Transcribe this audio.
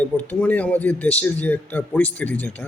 বর্তমানে আমাদের দেশের যে একটা পরিস্থিতি যেটা।